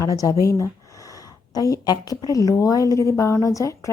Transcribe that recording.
যাবেই না। তাই একেবারে লো অয়েলে যদি বানানো যায়।